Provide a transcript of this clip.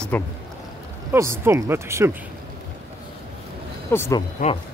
اصدم اصدم، ما تحشمش، اصدم. ها.